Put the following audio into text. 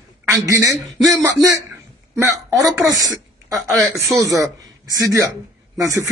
En Guinée, mais on reproche à chose Sidia dans ce.